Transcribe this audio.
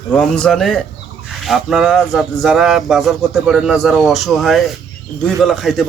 রমজানে আপনারা যারা বাজার করতে পারেন না, যারা অসহায়, দুই বেলা খাইতে।